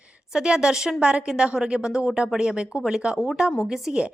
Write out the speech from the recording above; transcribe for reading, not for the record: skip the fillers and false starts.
ಸದ್ಯ ದರ್ಶನ್ ಬ್ಯಾರಕ್ಕಿಂದ ಹೊರಗೆ ಬಂದು ಊಟ ಪಡೆಯಬೇಕು. ಬಳಿಕ ಊಟ ಮುಗಿಸಿಯೇ.